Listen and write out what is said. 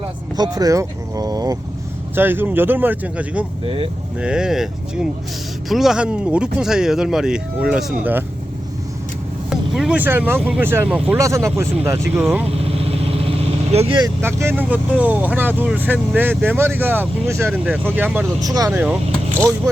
퍼플해요. 자, 지금 8마리째인가 지금? 네. 네, 지금 불과 한 5, 6분 사이에 8마리 올랐습니다. 굵은 씨알만, 굵은 씨알만 골라서 낚고 있습니다. 지금 여기에 낚여 있는 것도 하나, 둘, 셋, 넷, 네 마리가 굵은 씨알인데 거기 한 마리 더 추가하네요. 이번.